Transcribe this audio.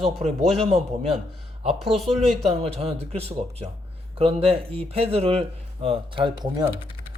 프로의 모션만 보면 앞으로 쏠려 있다는 걸 전혀 느낄 수가 없죠. 그런데 이 패드를 잘 보면